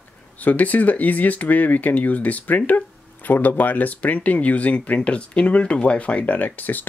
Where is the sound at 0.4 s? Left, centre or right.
Left.